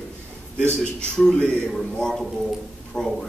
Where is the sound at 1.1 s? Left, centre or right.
Centre.